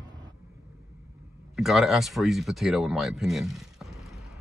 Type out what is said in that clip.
Gotta ask for easy potato, in my opinion.